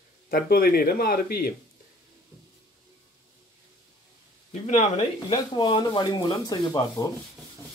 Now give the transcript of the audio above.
தற்போதைய நேரம் 6 PM. இவ்வினாவினை இலகுவான வழி மூலம் செய்து பார்ப்போம்.